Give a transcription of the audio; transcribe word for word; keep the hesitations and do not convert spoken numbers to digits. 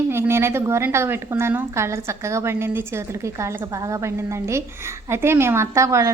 నేనైతే గోరింటాకు పెట్టుకున్నాను. కాళ్ళకి చక్కగా పండింది, చేతులకి కాళ్ళకి బాగా పండిందండి. అయితే మేము అత్త కోడళ్ళు.